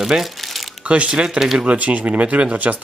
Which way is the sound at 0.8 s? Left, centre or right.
Right.